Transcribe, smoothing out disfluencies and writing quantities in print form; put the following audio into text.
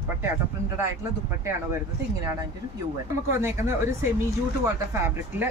ദുപ്പട്ടയാട്ടോ, printed ആയിട്ടുള്ള ദുപ്പട്ടയാണ് വരുന്നത്. ഇങ്ങനെയാണ് അതിന്റെ ഒരു വ്യൂ വരുന്നത്. നമുക്ക് വന്നേക്കുന്നത് ഒരു സെമി ജൂട്ട് പോലത്തെ ഫാബ്രിക്കിൽ.